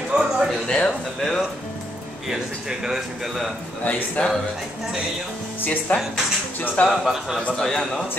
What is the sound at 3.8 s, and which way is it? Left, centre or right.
Speech, left.